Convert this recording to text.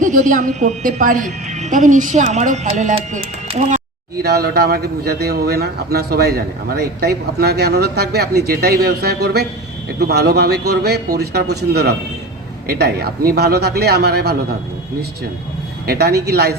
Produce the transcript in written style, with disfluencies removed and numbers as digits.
যদি আমি করতে পারি তবে নিশ্চয়ই আমারও ভালো লাগবে। এবং কি ডাল ওটা আমাকে বোঝাতে হবে না, আপনার সবাই জানে। আমার একটাই আপনাকে অনুরোধ থাকবে, আপনি যেটাই ব্যবসা করবে একটু ভালোভাবে করবে, পরিষ্কার পছন্দ রাখবে, এটাই। আপনি ভালো থাকলে আমারাই ভালো থাকবো নিশ্চয়। এটা নিয়ে কি লাইসেন্স।